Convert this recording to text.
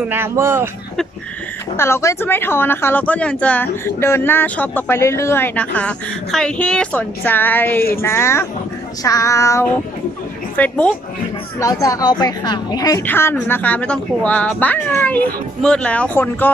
น้ำเวอร์ แต่เราก็จะไม่ท้อนะคะ เราก็ยังจะเดินหน้าช็อปต่อไปเรื่อยๆนะคะ ใครที่สนใจนะ ชาว Facebook เราจะเอาไปขายให้ท่านนะคะ ไม่ต้องกลัวบาย มืดแล้วคนก็